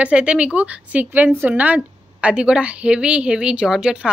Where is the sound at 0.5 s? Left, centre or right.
Right.